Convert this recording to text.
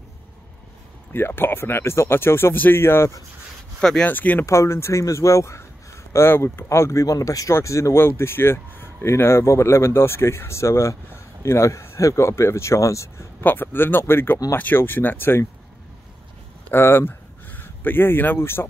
Yeah, apart from that, there's not much else. Obviously, Fabianski in the Poland team as well. With arguably one of the best strikers in the world this year in Robert Lewandowski. So, you know, they've got a bit of a chance. Apart from, they've not really got much else in that team. But yeah, you know, we'll start